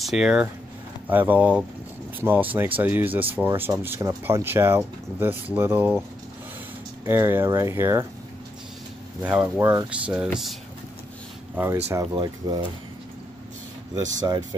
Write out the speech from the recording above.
Here, I have all small snakes I use this for, so I'm just going to punch out this little area right here. And how it works is I always have like this side.